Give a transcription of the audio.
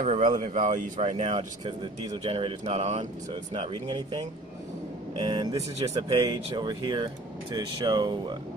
Irrelevant values right now just because the diesel generator is not on, so it's not reading anything. And this is just a page over here to show.